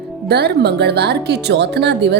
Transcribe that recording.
દર મંગળવાર કે ચોથના દિવસે.